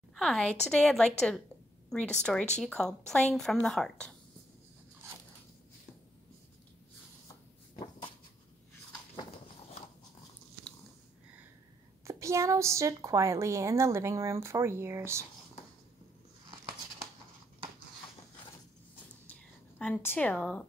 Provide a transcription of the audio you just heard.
Hi, today I'd like to read a story to you called Playing from the Heart. The piano stood quietly in the living room for years until